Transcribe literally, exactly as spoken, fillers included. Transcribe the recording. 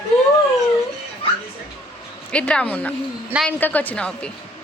ఇటు రామున్నా, నా వెనకకు వచ్చిన ఓపి.